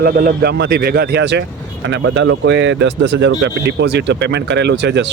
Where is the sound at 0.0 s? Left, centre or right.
Right.